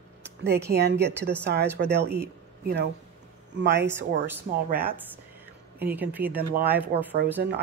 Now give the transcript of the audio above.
They can get to the size where they'll eat, you know, mice or small rats, and you can feed them live or frozen.